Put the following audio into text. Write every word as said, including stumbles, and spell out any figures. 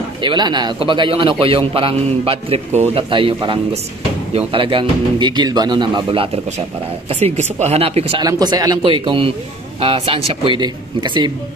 Eh wala na. Kumbaga yung ano ko, yung parang bad trip ko that time, yung parang gusto, yung talagang gigil ba no na mablatter ko siya para kasi gusto ko hanapin ko sa alam ko sa alam ko eh kung uh, saan siya pwede. Kasi.